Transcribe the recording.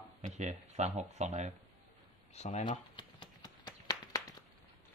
โอเค36 2 ได้ สองได้เนาะ